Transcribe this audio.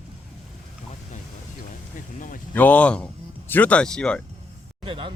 맛있다니까 씨발. 회 존나 맛있어. 야, 지렸다, 씨발. 근데 난.